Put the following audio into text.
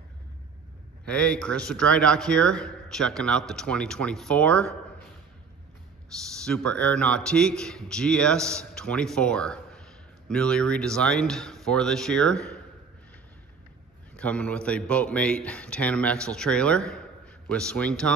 Hey, Chris with Dry Dock here, checking out the 2024 Super Air Nautique GS24. Newly redesigned for this year. Coming with a Boatmate tandem axle trailer with swing tongue.